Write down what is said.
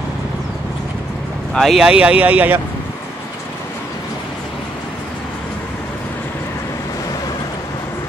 Ahí, ahí, ahí, ahí, allá.